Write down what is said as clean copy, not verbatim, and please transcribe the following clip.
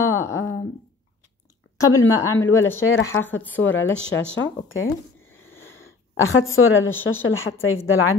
قبل ما اعمل ولا شيء راح اخذ صورة للشاشة. Okay، أخذت صورة للشاشة لحتى يفضل عندي.